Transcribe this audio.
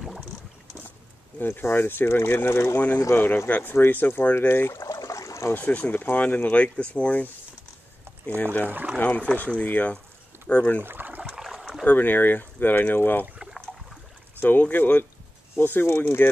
I'm going to try to see if I can get another one in the boat. I've got three so far today. I was fishing the pond in the lake this morning, and now I'm fishing the urban area that I know well. So we'll see what we can get.